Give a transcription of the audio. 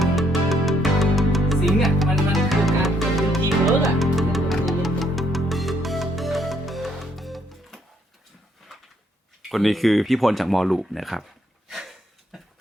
Sync อ่ะมันคือการมันคือทีมเวิร์กอ่ะ คนนี้คือพี่พลจากมอลูปนะครับ